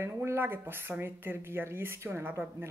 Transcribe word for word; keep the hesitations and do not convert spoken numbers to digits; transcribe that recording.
Nulla che possa mettervi a rischio nella, nella